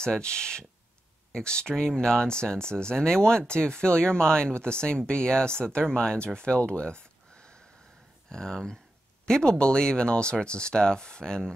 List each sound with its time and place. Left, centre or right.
0.0 s speech: centre
8.3 s speech: centre